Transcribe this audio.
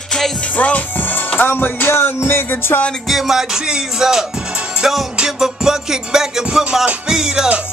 Case, bro. I'm a young nigga trying to get my G's up. Don't give a fuck, kick back and put my feet up.